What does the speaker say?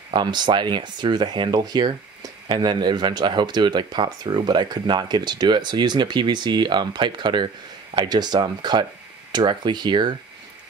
sliding it through the handle here, and then eventually I hoped it would like pop through, but I could not get it to do it. So using a PVC pipe cutter, I just cut directly here.